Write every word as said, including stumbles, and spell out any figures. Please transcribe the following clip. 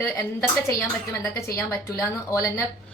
എന്തൊക്കെ ചെയ്യാൻ പറ്റും, എന്തൊക്കെ ചെയ്യാൻ പറ്റൂല എന്ന് ഓലെന്നെ.